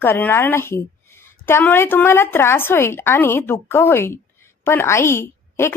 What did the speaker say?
करणार नाही. त्यामुळे तुम्हाला त्रास होईल आणि दुःख होईल. पण आई, एक.